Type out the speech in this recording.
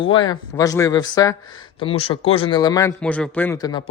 Буває, важливе все, тому що кожен елемент може вплинути на